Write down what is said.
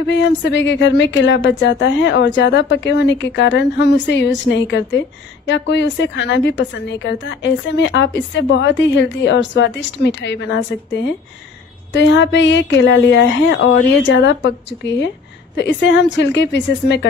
भी हम सभी के घर में केला बच जाता है और ज़्यादा पके होने के कारण हम उसे यूज नहीं करते या कोई उसे खाना भी पसंद नहीं करता। ऐसे में आप इससे बहुत ही हेल्दी और स्वादिष्ट मिठाई बना सकते हैं। तो यहाँ पे ये केला लिया है और ये ज़्यादा पक चुकी है, तो इसे हम छिलके पीसेस में कट।